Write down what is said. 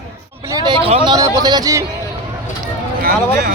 Complete, এই খাওয়ান দাওয়ানে বসে গেছি।